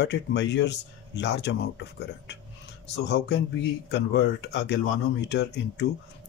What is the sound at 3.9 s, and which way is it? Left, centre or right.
Speech, left.